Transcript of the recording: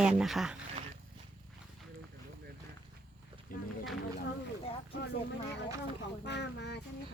นนะคะ ทีนี้ก็จะมีลำ ไม่ได้เอาช่องของป้ามาใช่ไหมคะ